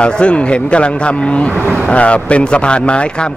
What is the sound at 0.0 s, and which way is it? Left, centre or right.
A man's voice, centre.